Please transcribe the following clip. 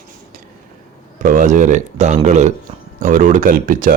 പ്രവാചകരെ, താങ്കൾ അവരോട് കൽപ്പിച്ച